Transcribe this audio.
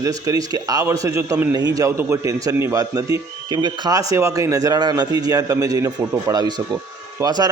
Suggest કરીશ કે આ વર્ષે જો તમે નહીં જાઓ તો કોઈ ટેન્શનની વાત નથી, કેમ કે ખાસ એવા કંઈ નજરાણા નથી જ્યાં તમે જઈને ફોટો પડાવી શકો. તો આશા.